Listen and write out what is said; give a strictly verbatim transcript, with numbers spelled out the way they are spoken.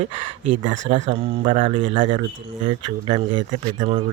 ఈ దసరా సంబరాలు ఎలా జరుగుతున్నాయో చూడడానికి అయితే పెద్దమ్మ.